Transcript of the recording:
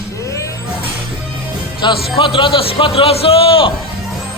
자, 스쿼트 들어가자, 스쿼트 들어갔어.